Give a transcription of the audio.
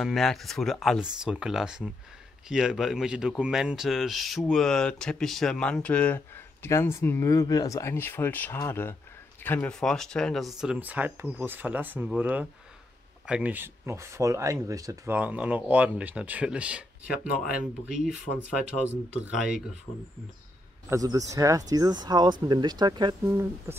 Man merkt, es wurde alles zurückgelassen. Hier über irgendwelche Dokumente, Schuhe, Teppiche, Mantel, die ganzen Möbel, also eigentlich voll schade. Ich kann mir vorstellen, dass es zu dem Zeitpunkt, wo es verlassen wurde, eigentlich noch voll eingerichtet war und auch noch ordentlich natürlich. Ich habe noch einen Brief von 2003 gefunden. Also bisher ist dieses Haus mit den Lichterketten das